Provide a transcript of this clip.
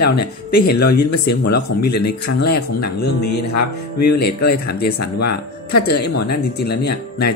เราเนี่ยได้เห็นรอยยิ้มและเสียงหัวเราะของมิลเลตในครั้งแรกของหนังเรื่องนี้นะครับมิลเลตก็เลยถามเจสันว่าถ้าเจอไอ้หมอนั่นจริงๆแล้วเนี่ยนาย